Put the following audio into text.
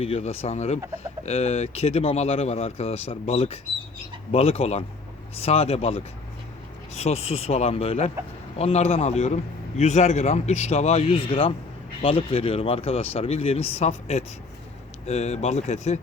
Videoda sanırım. Kedi mamaları var arkadaşlar. Balık. Balık olan. Sade balık. Sossuz falan böyle. Onlardan alıyorum. 100'er gram, 3 tava 100 gram balık veriyorum arkadaşlar. Bildiğiniz saf et. Balık eti.